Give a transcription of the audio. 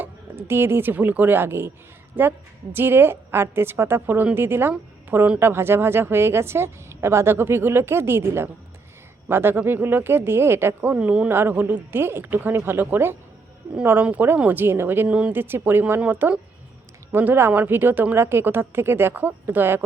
দিয়ে দিয়েছি ভুল করে আগেই। যাক, জিরে আর তেজপাতা ফোড়ন দিয়ে দিলাম। ফোড়নটা ভাজা ভাজা হয়ে গেছে, বাঁধাকপিগুলোকে দিয়ে দিলাম। বাঁধাকপিগুলোকে দিয়ে এটাকেও নুন আর হলুদ দিয়ে একটুখানি ভালো করে নরম করে মজিয়ে নেবো। যে নুন দিচ্ছি পরিমাণ মতন। বন্ধুরা, আমার ভিডিও তোমরা কে কোথার থেকে দেখো দয়া করে।